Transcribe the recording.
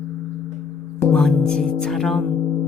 먼지처럼.